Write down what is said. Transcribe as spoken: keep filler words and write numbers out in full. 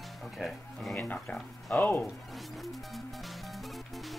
Okay. You're gonna get knocked out. Oh!